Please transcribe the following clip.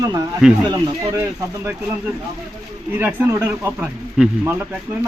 না, আজকে পেলাম না। পরে সাদ্দাম ভাই পেলাম যে ই রাখছেন, ওটার অফ রাখেন, মালটা প্যাক করেন।